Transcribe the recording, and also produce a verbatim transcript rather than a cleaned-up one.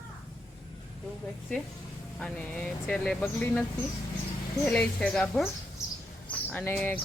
એવું કંઈક છે. અને છેલ્લે બગલી નથી, છેલ્લે છે ગાભણ અને.